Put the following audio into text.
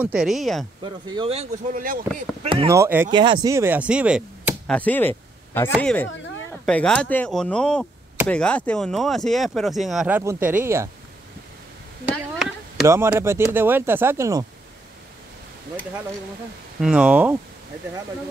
Puntería. Pero si yo vengo y solo le hago aquí. No, es que es así, ve, así ve, así ve, así ve. Pegate o no, pegaste o no, así es, pero sin agarrar puntería. Lo vamos a repetir de vuelta, sáquenlo. ¿No hay que dejarlo así como está? No. Hay que dejarlo así.